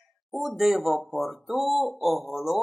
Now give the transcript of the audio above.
У дивопорту оголошено.